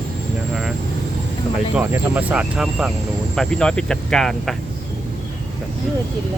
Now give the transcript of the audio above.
นะฮะ สมัยก่อนเนี่ยธรรมศาสตร์ข้ามฝั่งหนูนไปพี่น้อยไปจัดการไป ชื่อจิน